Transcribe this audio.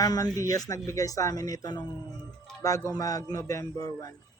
Armand Diaz nagbigay sa amin ito nung bago mag November 1.